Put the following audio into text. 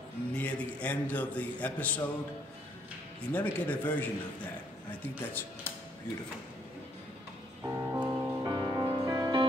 Near the end of the episode. You never get a version of that. I think that's beautiful.